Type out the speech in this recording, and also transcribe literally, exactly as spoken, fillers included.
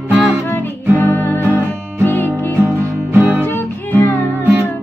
পাহাড়ি রাত ঠিকই দু চোখে।